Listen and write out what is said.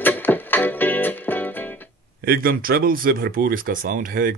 एकदम ट्रेबल से भरपूर इसका साउंड है।